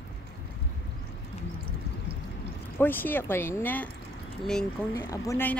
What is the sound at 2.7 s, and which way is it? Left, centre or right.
Speech, centre.